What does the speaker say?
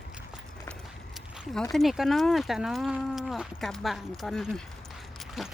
เอาเท่านี้ก็เนาะจ้ะเนาะกลับบ้านก่อน